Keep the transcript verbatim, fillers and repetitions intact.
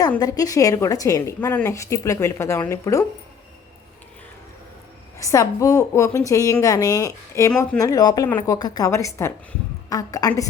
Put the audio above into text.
అందరికీ షేర్ కూడా చేయండి. మనం నెక్స్ట్ టిప్లోకి వెళ్ళిపోదామండి. ఇప్పుడు సబ్బు ఓపెన్ చేయంగానే ఏమవుతుందంటే లోపల మనకు ఒక కవర్ ఇస్తారు. అంటే.